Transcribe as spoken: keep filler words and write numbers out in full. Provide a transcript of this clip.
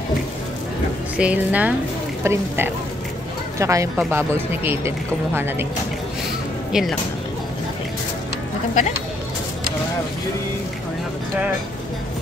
Sale na printer. Tsaka yung pabubbles ni Kaden. Kumuha na din kami. Yun lang naman. Okay. Gutom ka na? I don't have a beauty. I don't have a tech.